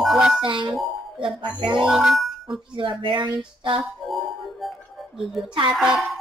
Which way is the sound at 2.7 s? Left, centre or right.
Right.